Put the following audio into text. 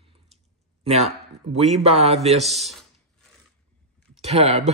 Now, we buy this tub.